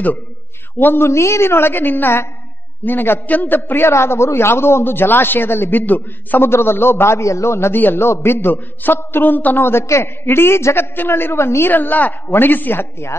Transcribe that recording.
ಇದು ಒಂದು ನೀರಿನೊಳಗೆ ನಿನಗೆ ಅತ್ಯಂತ ಪ್ರಿಯರಾದವರು ಯಾವುದೋ ಒಂದು ಜಲಾಶಯದಲ್ಲಿ ಬಿದ್ದು, ಸಮುದ್ರದಲ್ಲೋ ಬಾವಿಯಲ್ಲೋ ನದಿಯಲ್ಲೋ ಬಿದ್ದು ಸತ್ರು ಅಂತನ್ನೋದಕ್ಕೆ ಇಡೀ ಜಗತ್ತಿನಲ್ಲಿರುವ ನೀರೆಲ್ಲ ಒಣಗಿಸಿ ಹಾಕ್ತೀಯ.